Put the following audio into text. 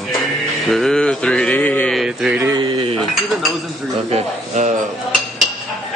Ooh, 3D, 3D. I see the nose in 3D. Okay.